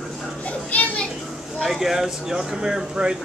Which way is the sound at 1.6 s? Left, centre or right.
Centre.